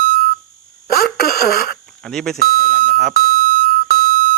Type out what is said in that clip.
バックします。 อันนี้เป็นเสียงถอยหลังนะครับ